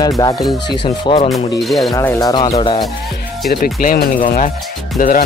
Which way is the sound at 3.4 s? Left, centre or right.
Left.